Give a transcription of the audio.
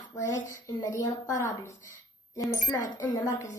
حويس من مدينة طرابلس. لما سمعت أن مركز.